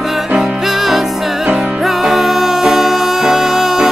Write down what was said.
Que sera.